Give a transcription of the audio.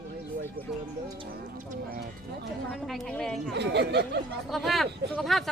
ให้รวยกว่าเดิมเด้อ ร่างกายแข็งแรงค่ะ สุขภาพสุขภาพ